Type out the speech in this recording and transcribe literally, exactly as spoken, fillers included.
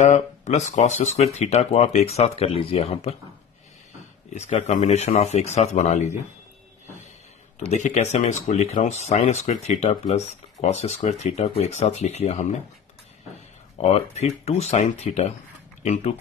Plus cos square theta को आप एक साथ कर लीजिए, यहां पर इसका कॉम्बिनेशन आप एक साथ बना लीजिए। तो देखिए कैसे मैं इसको लिख रहा हूं, sine square theta plus cos square theta को एक साथ लिख लिया हमने, और फिर to sine theta into.